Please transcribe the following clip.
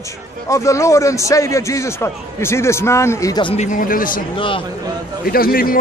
Of the Lord and Savior Jesus Christ. You see this man, he doesn't even want to listen. No. He doesn't even want.